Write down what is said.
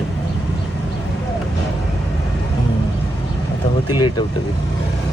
आता होतील टवटवीत.